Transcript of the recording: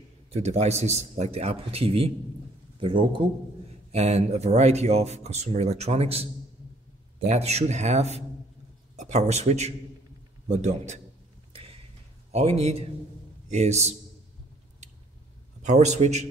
to devices like the Apple TV, the Roku, and a variety of consumer electronics that should have a power switch but don't. All you need is a power switch.